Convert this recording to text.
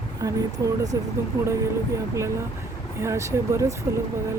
आणि थोडंसं तिथून पुढे गेलो की आपल्याला हे असे बरेच फलक बघायला.